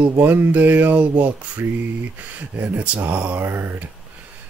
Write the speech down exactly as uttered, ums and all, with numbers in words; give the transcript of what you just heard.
One day I'll walk free, and it's a hard,